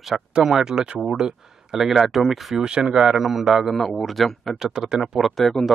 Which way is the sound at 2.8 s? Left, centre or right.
Centre.